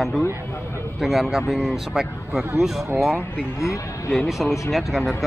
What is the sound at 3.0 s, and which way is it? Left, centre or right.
Speech, centre.